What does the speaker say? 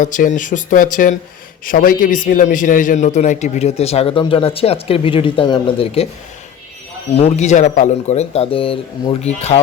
আছেন, সুস্থ আছেন। সবাইকে বিসমিল্লাহ মেশিনারিজের নতুন একটি ভিডিওতে স্বাগতম জানাচ্ছি। আজকের ভিডিওটিতে আমি আপনাদেরকে মুরগি যারা পালন করেন তাদের মুরগি খাওয়া।